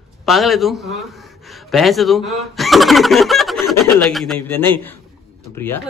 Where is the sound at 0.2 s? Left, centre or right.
Centre.